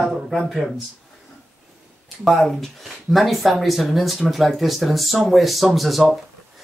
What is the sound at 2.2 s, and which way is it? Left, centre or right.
Speech, centre.